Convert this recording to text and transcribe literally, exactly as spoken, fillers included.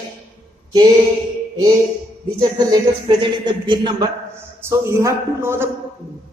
K, A, these are the letters present in the B I N number. So you have to know the